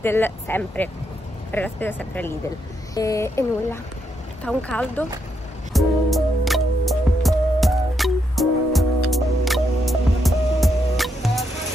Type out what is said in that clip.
Lidl sempre, fare la spesa sempre al Lidl. E nulla, fa un caldo.